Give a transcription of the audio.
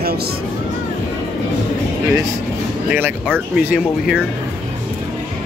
House. Look at this. They got like art museum over here.